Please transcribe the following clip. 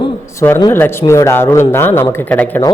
ஸ்வர்ண லட்சுமியோட அருளும் தான் நமக்கு கிடைக்கணும்.